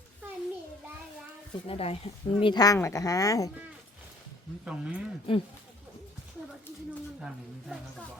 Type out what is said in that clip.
เฮ็ดแนวใด มันมีทางแล้วก็หา มันต้องมี ทางนี้มีทางเขาก็บ่